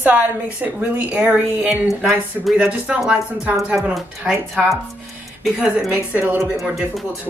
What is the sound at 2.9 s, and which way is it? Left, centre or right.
Speech, centre.